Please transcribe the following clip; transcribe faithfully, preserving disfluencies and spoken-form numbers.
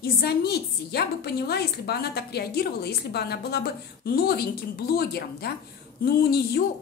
И заметьте, я бы поняла, если бы она так реагировала, если бы она была бы новеньким блогером, да, но у нее